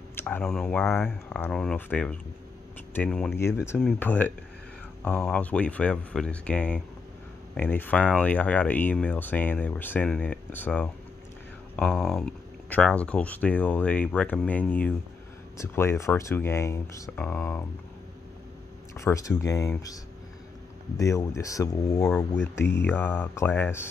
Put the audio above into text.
I don't know why. I don't know if they didn't want to give it to me, but I was waiting forever for this game, and they finally, I got an email saying they were sending it. So, Trails of Cold Steel, they recommend you to play the first two games. First two games deal with the Civil War with the class.